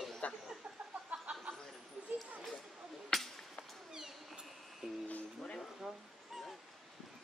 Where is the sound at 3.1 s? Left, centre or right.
Centre.